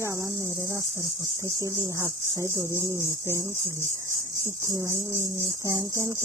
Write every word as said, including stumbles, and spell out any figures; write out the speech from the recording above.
আমার মেয়ের রাস্তার উপর থেকে নিয়ে হাত পায়ে ধরে নিয়ে প্যান্ট খুলি, মানে প্যান্ট ট্যান্ট।